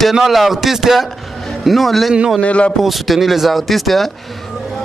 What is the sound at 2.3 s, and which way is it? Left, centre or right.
Speech, left.